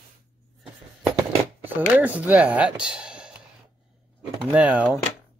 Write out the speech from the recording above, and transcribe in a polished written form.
So there's that. Now,